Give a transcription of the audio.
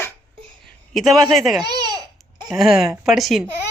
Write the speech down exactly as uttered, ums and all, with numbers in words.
इथं बसायचं का? हं, पडशीन.